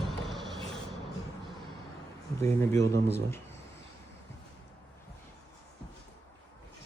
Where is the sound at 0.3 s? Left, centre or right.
Centre.